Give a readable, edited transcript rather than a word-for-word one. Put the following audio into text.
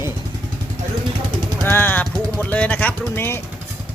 ไอ้รุ่นนี้ก็ผุ ผุหมดเลยนะครับ รุ่นนี้